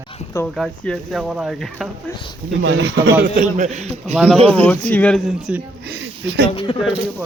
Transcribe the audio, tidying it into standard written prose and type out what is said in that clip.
তো গাইছ, এতিয়া কৰা হৈ গ'ল। মানুহৰ বহুত ইমাৰ্জেঞ্চি। এতিয়া আমি।